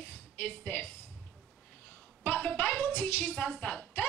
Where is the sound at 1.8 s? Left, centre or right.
Left.